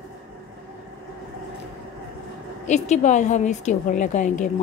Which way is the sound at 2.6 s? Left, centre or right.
Left.